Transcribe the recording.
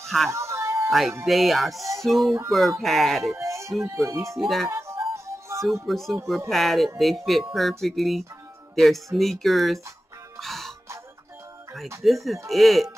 Hot. Like, they are super padded. Super. You see that? Super, super padded. They fit perfectly. They're sneakers. Like, this is it.